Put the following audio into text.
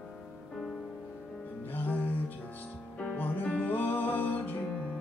And I just wanna hold you.